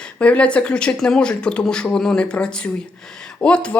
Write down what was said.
Виявляється, включити не можуть, тому що воно не працює. От.